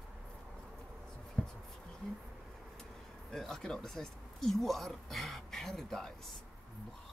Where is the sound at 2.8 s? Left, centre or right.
Centre.